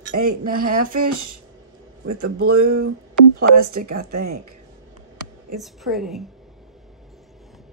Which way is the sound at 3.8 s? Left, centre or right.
Right.